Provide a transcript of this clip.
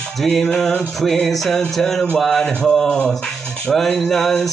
Dream a prince and turn one horse. When